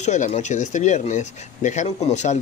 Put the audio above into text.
De la noche de este viernes dejaron como saldo.